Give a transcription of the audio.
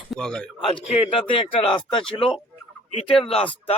আজকে এটাতে একটা রাস্তা ছিল, ইটের রাস্তা।